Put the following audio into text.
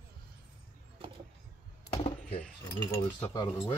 Okay, so I'll move all this stuff out of the way.